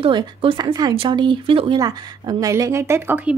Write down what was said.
Rồi cô sẵn sàng cho đi. Ví dụ như là ngày lễ ngày Tết có khi.